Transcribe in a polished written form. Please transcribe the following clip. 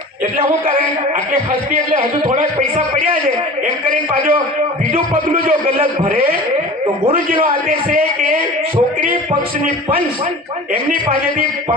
એટલે શું કરે? આટલી હસ્તી એટલે હજુ થોડાક પૈસા પડ્યા છે એમ કરીને પાછો બીજું પગલું જો ગલત ભરે તો ગુરુજીનો આદેશ છે કે છોકરી પક્ષની પંચ એમની પાસેથી.